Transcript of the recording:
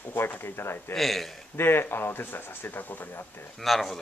お声かけいただいて、で、お手伝いさせていただくことになって。なるほど。